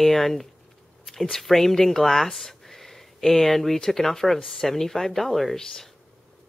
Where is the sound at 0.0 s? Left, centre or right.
Centre.